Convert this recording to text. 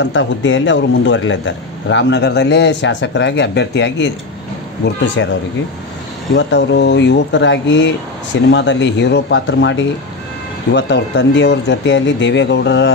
ಅಂತ ಹುದ್ದೆಯಲ್ಲಿ ಅವರು ಮುಂದುವರಿಲಿದ್ದಾರೆ. ರಾಮನಗರದಲ್ಲೇ ಶಾಸಕರಾಗಿ ಅಭ್ಯರ್ಥಿಯಾಗಿ ಗುರುತಿಸ್ಯಾರ ಅವರಿಗೆ. ಇವತ್ತು ಅವರು ಯುವಕರಾಗಿ ಸಿನಿಮಾದಲ್ಲಿ ಹೀರೋ ಪಾತ್ರ ಮಾಡಿ ಇವತ್ತು ಅವ್ರ ತಂದೆಯವ್ರ ಜೊತೆಯಲ್ಲಿ ದೇವೇಗೌಡರ.